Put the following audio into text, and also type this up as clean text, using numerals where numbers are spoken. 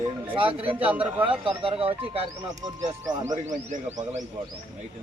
సహకరించి అందరూ కూడా త్వరగా వచ్చి ఈ కార్యక్రమాన్ని పూర్తి చేసుకోవాలి. అందరికీ మంచిదేగా పగలైపోవటం నైట్.